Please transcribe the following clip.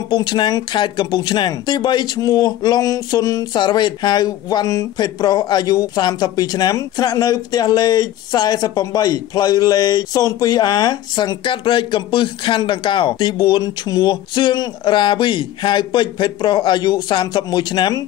ពង់ឆ្នាំងខេត្តកំពង់ឆ្នាំង។ ទី3 ឈ្មោះឡុងសុនសារវេត ហៅវ៉ាន់ ភេទប្រុស អាយុ32ឆ្នាំ ស្នាក់នៅផ្ទះលេខ48 ផ្លូវលេខ 02A សង្កាត់ព្រែកកំពឹស ខណ្ឌដង្កោ។ ទី4 ឈ្មោះសឿងរាវី ហៅពេជ្រ ភេទប្រុស អាយុ31ឆ្នាំ។